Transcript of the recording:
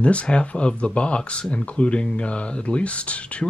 This half of the box, including at least two